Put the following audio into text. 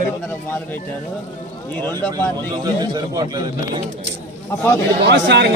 అందరూ మొదలు పెట్టారు. ఈ రెండో పార్టీ.